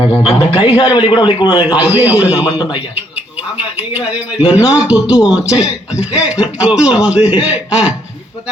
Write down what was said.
அந்த கைகால் வலி கூட வலிக்கூடாது. ஐயையோ. மட்டும் ஐயா. என்ன தத்துவம், ச்சே, தத்துவம் அது. ஆ.